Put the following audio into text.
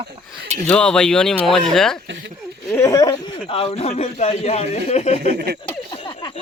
જો ભાઈઓની મોજ છે. આવું ના મિલતા યાર.